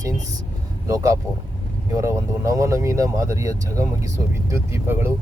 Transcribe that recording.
Since Lokapur ಇವರ ಒಂದು ನವನವೀನ ಮಾದರಿಯ ಝಗಮಗಿಸುವ ವಿದ್ಯುತ್ ದೀಪಗಳು.